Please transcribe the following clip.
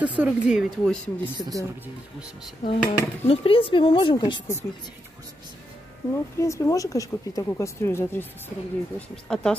349,80, да. 349,80. Ага. Ну, в принципе, мы можем, конечно, купить. Ну, в принципе, можно, конечно, купить такую кастрюлю за 349,80. А та